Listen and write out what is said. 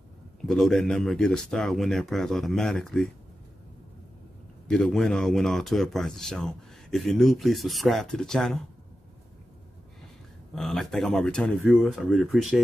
Below that number, get a star, win that prize automatically. Get a win or win all 12 prizes shown. If you're new, please subscribe to the channel. I'd like to thank all my returning viewers. I really appreciate it.